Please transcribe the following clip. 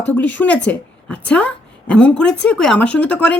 কথাগুলি শুনেছে, আচ্ছা এমন করেছে, কই আমার সঙ্গে তো করেনি।